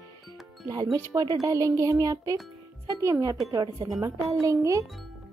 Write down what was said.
लाल मिर्च पाउडर डालेंगे हम यहाँ पे। साथ ही हम यहाँ पे थोड़ा सा नमक डाल देंगे।